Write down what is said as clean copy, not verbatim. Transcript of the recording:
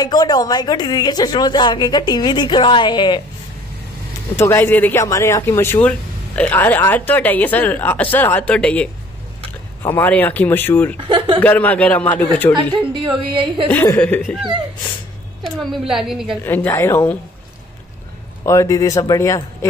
God, oh my God, दीदी के चश्मों से आगे का टीवी दिख रहा है। तो गाइस ये देखिए हमारे यहाँ की मशहूर, आज तो हटाइए सर, सर हाथ तो हटाइए, हमारे यहाँ की मशहूर गर्मा गर्म आलू कचौड़ी। ठंडी हो गई है ये। चल मम्मी बुला रही, निकल। जा रहा हूँ। और दीदी सब बढ़िया?